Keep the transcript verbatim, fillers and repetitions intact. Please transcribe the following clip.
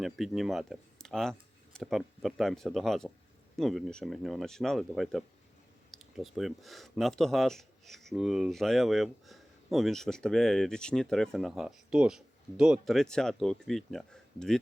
Піднімати. А тепер вертаємося до газу. Ну, вірніше, ми з нього починали. Давайте розповім. Нафтогаз е, заявив, ну, він ж виставляє річні тарифи на газ. Тож, до тридцятого квітня.